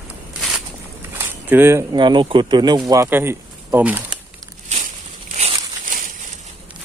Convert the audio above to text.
Kira nganu godhone wakeh, Om.